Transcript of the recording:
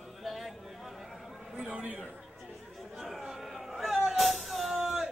We don't either.